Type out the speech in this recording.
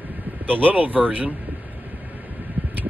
The little version.